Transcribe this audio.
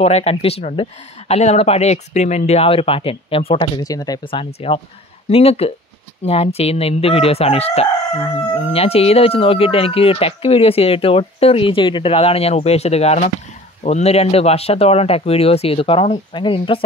കുറേ കൺഫ്യൂഷനുണ്ട്. അല്ലെങ്കിൽ നമ്മുടെ പഴയ എക്സ്പെരിമെൻറ്റ് ആ ഒരു പാറ്റേൺ എംഫോട്ടൊക്കെ ചെയ്യുന്ന ടൈപ്പ് സാധനം ചെയ്യണം. നിങ്ങൾക്ക് ഞാൻ ചെയ്യുന്ന എന്ത് വീഡിയോസാണ് ഇഷ്ടം? ഞാൻ ചെയ്ത് വെച്ച് നോക്കിയിട്ട് എനിക്ക് ടെക് വീഡിയോസ് ചെയ്തിട്ട് ഒട്ടും റീച്ച് കിട്ടിയിട്ടില്ല. അതാണ് ഞാൻ ഉപേക്ഷിച്ചത്. കാരണം 1-2 വർഷത്തോളം ടെക് വീഡിയോസ് ചെയ്തു. കാരണം ഭയങ്കര ഇൻട്രസ്റ്റ്.